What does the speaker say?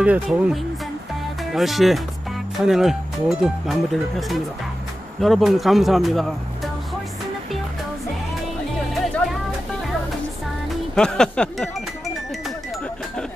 더운 날씨에 산행을 모두 마무리를 했습니다. 여러분 감사합니다. The horse in the field goes neigh, neigh, gallop around in the sunny.